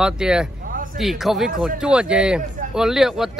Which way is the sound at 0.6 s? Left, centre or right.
Right.